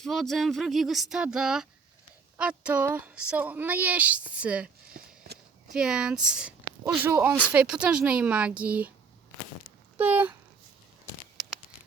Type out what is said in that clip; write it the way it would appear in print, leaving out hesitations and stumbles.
Wodzem wrogiego stada, a to są najeźdźcy. Więc użył on swej potężnej magii, by